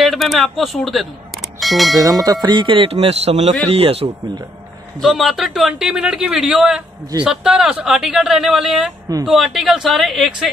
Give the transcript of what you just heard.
Rate में मैं आपको सूट दे दूंगा। सूट देना मतलब फ्री के रेट में, समझ लो फ्री है सूट मिल रहा है। तो मात्र 20 मिनट की वीडियो है, 70 आर्टिकल रहने वाले हैं। तो आर्टिकल सारे एक से।